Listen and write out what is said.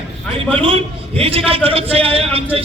आणि म्हणून हे जे काय दडपशाही आहे आमच्या.